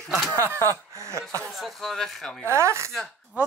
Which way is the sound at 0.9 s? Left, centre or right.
Right.